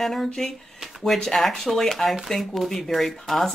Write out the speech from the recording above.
energy, which actually I think will be very positive.